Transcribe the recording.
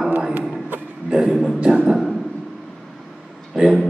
Lalai dari mencatat. Ya.